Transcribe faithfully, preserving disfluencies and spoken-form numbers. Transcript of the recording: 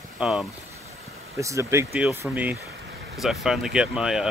Um, this is a big deal for me because I finally get my uh,